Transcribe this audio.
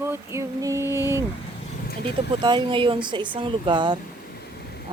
Good evening! Nandito po tayo ngayon sa isang lugar.